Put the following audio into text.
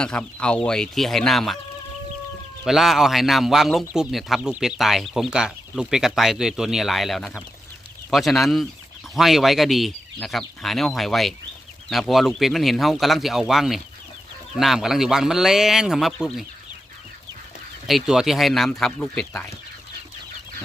นะครับ เอาไอ้ที่ไหน้ำอะ เวลาเอาไหน้ำวางลงปุ๊บเนี่ยทับลูกเป็ดตาย ผมก็ลูกเป็ดก็ตายด้วยตัวนี้หลายแล้วนะครับ เพราะฉะนั้นห้อยไว้ก็ดีนะครับ หาแนวห้อยไว้นะ เพราะว่าลูกเป็ดมันเห็นเฮากำลังสิเอาวางนี่ น้ำกำลังสิวาง มันแล่นเข้ามาปุ๊บนี่ ไอ้ตัวที่ไหน้ำทับลูกเป็ดตาย